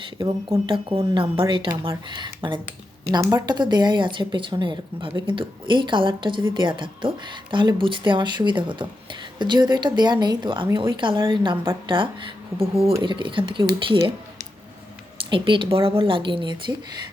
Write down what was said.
এবং কোনটা কোন নাম্বার, এটা আমার মানে নাম্বারটা তো দেয়াই আছে পেছনে এরকমভাবে, কিন্তু এই কালারটা যদি দেয়া থাকতো তাহলে বুঝতে আমার সুবিধা হতো। তো যেহেতু এটা দেয়া নেই, তো আমি ওই কালারের নাম্বারটা হুবহু এটাকে এখান থেকে উঠিয়ে এই পেট বরাবর লাগিয়ে নিয়েছি।